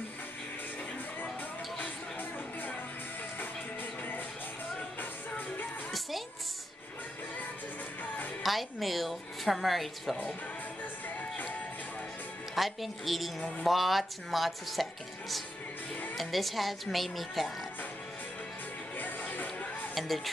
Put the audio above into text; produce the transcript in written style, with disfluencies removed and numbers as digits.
Since I moved from Murrysville, I've been eating lots and lots of seconds, and this has made me fat. And the